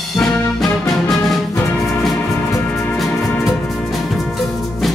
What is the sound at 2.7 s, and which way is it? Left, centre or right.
Music, centre.